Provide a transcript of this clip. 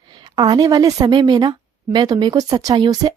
आने वाले समय में ना मैं तुम्हें कुछ सच्चाइयों से।